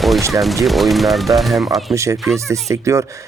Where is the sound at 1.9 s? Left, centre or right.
Right.